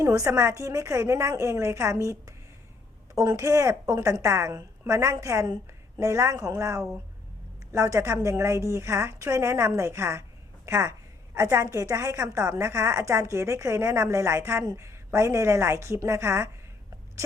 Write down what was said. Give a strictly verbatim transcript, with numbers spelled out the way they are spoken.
หนูสมาธิไม่เคยได้นั่งเองเลยค่ะ มี องค์เทพองค์ต่างๆ มานั่งแทนในร่างของเรา เราจะทำอย่างไรดีคะ ช่วยแนะนำหน่อยค่ะ ค่ะ อาจารย์เก๋จะให้คำตอบนะคะ อาจารย์เก๋ได้เคยแนะนำหลาย ๆ ท่านไว้ในหลาย ๆ คลิปนะคะ